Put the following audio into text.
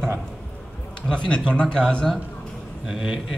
Alla fine torno a casa e